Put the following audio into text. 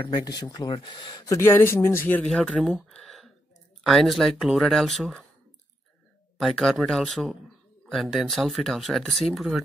Magnesium chloride. So deionization means here we have to remove ions like chloride also, bicarbonate also, and then sulfate also. At the same point.